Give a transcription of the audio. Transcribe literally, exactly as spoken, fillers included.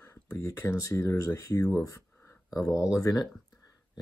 But you can see there's a hue of, of olive in it.